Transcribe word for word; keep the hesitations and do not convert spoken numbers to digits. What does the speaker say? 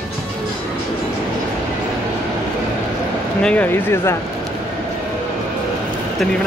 And there you go, easy as that. Didn't even